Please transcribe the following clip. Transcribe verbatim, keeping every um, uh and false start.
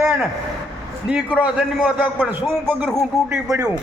દીકરો જન્મ્યો હતો પણ શું પગરખું તૂટી પડ્યું.